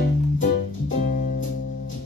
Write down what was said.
(no speech)